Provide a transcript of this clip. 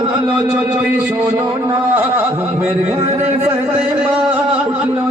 উঠলো চমকে শোনো না, ঘুমের ঘরে ফাতেমা উঠলো।